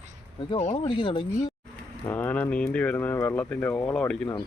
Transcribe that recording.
ഓളം അടിക്കുന്നുണ്ടോ ഇങ്ങനെ? ആന നീന്തി വരുന്ന വെള്ളത്തിന്റെ ഓളം അടിക്കുന്നുണ്ട്.